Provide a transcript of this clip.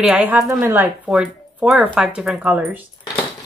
I have them in like four or five different colors.